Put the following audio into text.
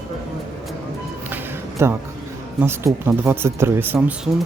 Так, наступна 23 Samsung.